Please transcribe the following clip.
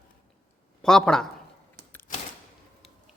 Fafda.